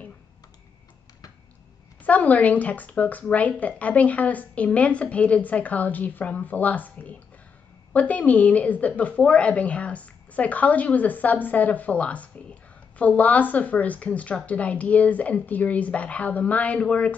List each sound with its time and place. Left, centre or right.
2.0 s a woman's voice: centre